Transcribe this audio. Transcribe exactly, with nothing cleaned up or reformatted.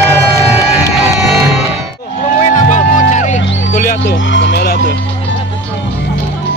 Tuh lihat tuh, bendera tuh.